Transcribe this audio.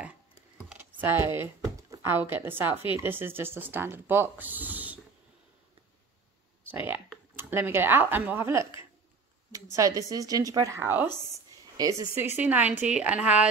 So I will get this out for you. This is just a standard box. So yeah, let me get it out and we'll have a look. So this is Gingerbread House. It's a 6090 and has